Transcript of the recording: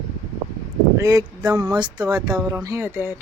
એકદમ મસ્ત વાતાવરણ હે અત્યારે.